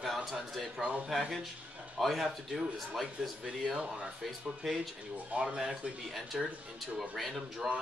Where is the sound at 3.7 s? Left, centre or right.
Right.